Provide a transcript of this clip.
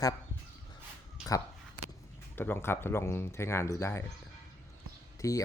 ครับ ขับ ทดลองขับทดลองใช้งานดูได้ ที่